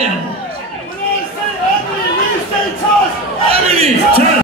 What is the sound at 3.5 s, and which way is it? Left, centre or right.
Battle cry, right.